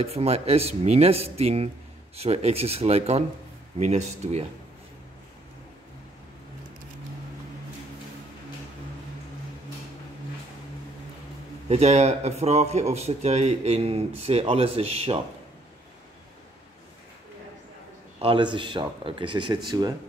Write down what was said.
Vir my is minus 10, so x is gelyk aan minus 2. Het jy 'n vraagie of sit jy en sê alles is sharp? Alles is sharp. Okay, sy sit so.